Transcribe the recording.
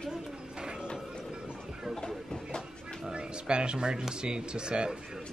Spanish Emergency to set.